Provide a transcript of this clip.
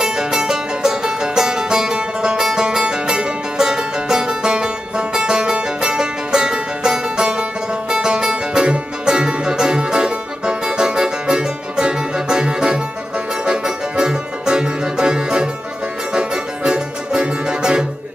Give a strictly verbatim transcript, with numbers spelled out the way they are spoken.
(no speech)